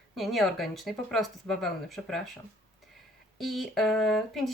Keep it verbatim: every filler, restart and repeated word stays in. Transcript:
Nie, nie organicznej, po prostu z bawełny, przepraszam. I e, pięćdziesiąt.